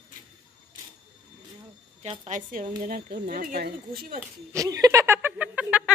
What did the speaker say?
যা পাইছি ওরম যেন আর কেউ না পায়। ঘুষি পাচ্ছি।